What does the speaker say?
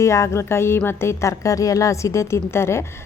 ಹಾಗಲಕಾಯಿ ಮತ್ತು ಈ ತರಕಾರಿ ಎಲ್ಲ ಹಸಿದೇ ತಿಂತಾರೆ.